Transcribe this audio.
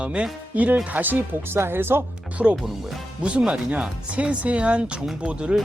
다음에 이를 다시 복사해서 풀어보는 거예요. 무슨 말이냐? 세세한 정보들을